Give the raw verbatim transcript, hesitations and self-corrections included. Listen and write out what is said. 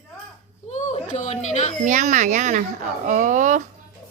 อู้โจรนี่เนาะ มียังหมากยังอะนะโอ้